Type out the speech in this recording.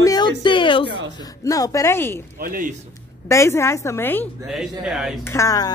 Meu Deus. Não, peraí. Olha isso. 10 reais também? 10 reais.